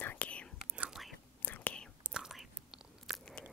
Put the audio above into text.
No game, no life. No game, no life.